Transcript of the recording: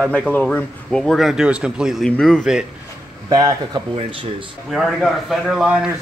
Make a little room. What we're going to do is completely move it back a couple inches. We already got our fender liners.